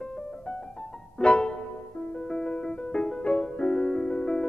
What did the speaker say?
(no speech)